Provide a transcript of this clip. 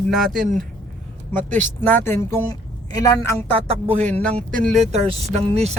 Natin, matest natin kung ilan ang tatakbuhin ng 10 liters ng Nissan.